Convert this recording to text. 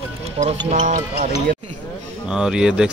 और ये देख।